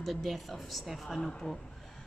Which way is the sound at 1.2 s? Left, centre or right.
Centre.